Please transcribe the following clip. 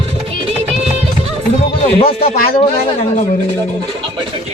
बस त्या पायाजवळ जायला चांगला भरे.